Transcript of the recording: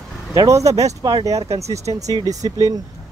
That was the best part यार, consistency, discipline.